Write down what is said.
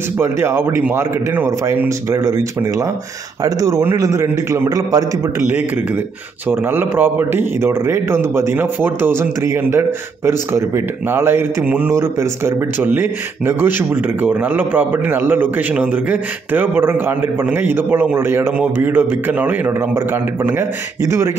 Municipality Avadi மார்க்கெட்டுன்னு ஒரு 5 minutes டிரைவில் reach பண்ணிடலாம். அடுத்து ஒரு 1லேருந்து 2 கிலோமீட்டரில் பருத்திப்பட்டு லேக் இருக்குது. ஸோ ஒரு நல்ல ப்ராப்பர்ட்டி. இதோட ரேட் வந்து பார்த்தீங்கன்னா 4300 per square feet, 4300 per square feet சொல்லி நெகோஷியபிள் இருக்குது. ஒரு நல்ல ப்ராப்பர்ட்டி, நல்ல லொக்கேஷன் வந்திருக்கு. தேவைப்படுறவங்க கான்டாக்ட் பண்ணுங்கள். இது போல் உங்களோட இடமோ வீடோ விற்கனாலும் என்னோட நம்பர் கான்டாக்ட் பண்ணுங்கள். இது வரைக்கும்.